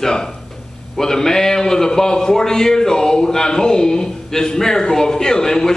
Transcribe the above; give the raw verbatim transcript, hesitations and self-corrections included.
Done. For the man was above forty years old on whom this miracle of healing was.